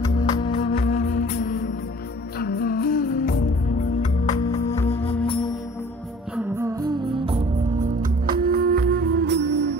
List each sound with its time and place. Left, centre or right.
0.0 s music: centre
6.3 s music: centre; by 9.8 s right